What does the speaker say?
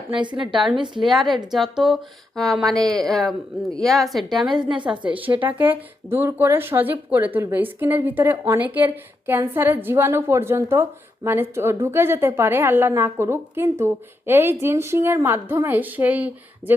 আপনার স্কিনের ডার্মিস লেয়ারের যত মানে ইয়ে আছে, ড্যামেজনেস আছে, সেটাকে দূর করে সজীব করে তুলবে। স্কিনের ভিতরে অনেকের ক্যান্সারের জীবাণু পর্যন্ত মানে ঢুকে যেতে পারে, আল্লাহ না করুক, কিন্তু এই জিনসিংয়ের মাধ্যমে সেই যে